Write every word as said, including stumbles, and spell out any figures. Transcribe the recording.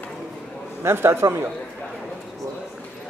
Ma'am, start from you.